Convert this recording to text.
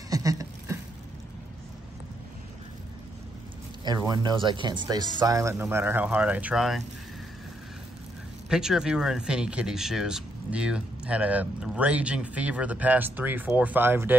Everyone knows I can't stay silent no matter how hard I try. Picture if you were in Finny Kitty's shoes. You had a raging fever the past 3, 4, 5 days.